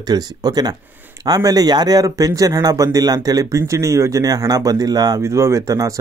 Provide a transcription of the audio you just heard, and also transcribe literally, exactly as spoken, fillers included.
ತಿಳಿಸಿ, ಓಕೆನಾ? ಆಮೇಲೆ ಯಾರ್ಯಾರು ಪೆನ್ಷನ್ ಹಣ ಬಂದಿಲ್ಲ ಅಂತೇಳಿ, ಪಿಂಚಣಿ ಯೋಜನೆಯ ಹಣ ಬಂದಿಲ್ಲ, ವಿಧವಾ ವೇತನ.